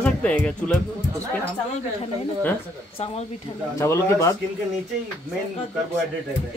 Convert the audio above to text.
सकते हैं क्या चूल्हा उस पे? चावल भी उठाना है ना। हाँ? चावल भी उठाना। चावल के बाद स्किन के नीचे ही मेन कार्बोहाइड्रेट है।